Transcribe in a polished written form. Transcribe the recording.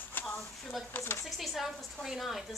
If you look at this one, 67 plus 29, this